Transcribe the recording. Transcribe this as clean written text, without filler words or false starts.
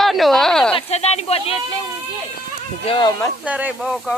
હા. મચ્છરદાની બોધી એટલે ઊંઘે. જો મચ્છર બહુ.